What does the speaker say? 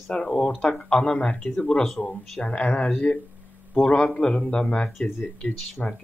Ortak ana merkezi burası olmuş. Yani enerji boru hatlarında merkezi, geçiş merkezi.